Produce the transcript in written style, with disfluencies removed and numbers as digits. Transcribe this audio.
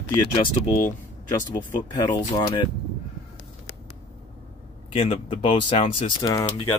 The adjustable foot pedals on it. Again, the Bose sound system. You got